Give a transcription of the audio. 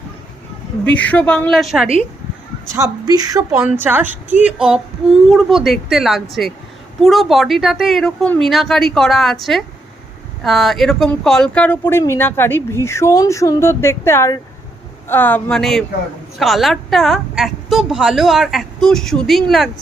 বিশ্ব বাংলা শাড়ি 2650। কি অপূর্ব দেখতে লাগছে। পুরো বডিটাতে এরকম মিনাকারি করা আছে, এরকম কলকার উপরে মিনাকারি, ভীষণ সুন্দর দেখতে। আর মানে কালারটা এত ভালো আর এত সুদিং লাগছে।